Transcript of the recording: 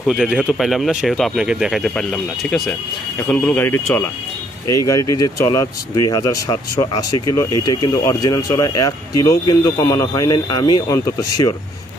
খুঁজে যেহেতু পাইলাম না সেহেতু আপনাকে দেখাইতে পারলাম না, ঠিক আছে। এখন বলবো গাড়িটি চলা। এই গাড়িটি যে চলা 2780 কিলো, এইটাই কিন্তু অরিজিনাল চলা, 1 কিলোও কিন্তু কমানো হয় নাই, আমি অন্তত শিওর।